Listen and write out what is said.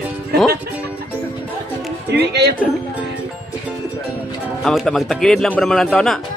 Oh? Hindi kayo. Ah, magtakilid lang ba naman lang taon na?